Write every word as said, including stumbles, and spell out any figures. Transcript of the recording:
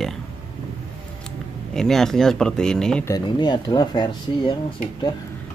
Ya. Ini aslinya seperti ini, dan ini adalah versi yang sudah.